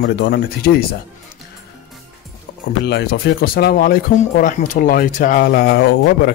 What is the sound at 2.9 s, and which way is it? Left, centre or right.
Speech, left.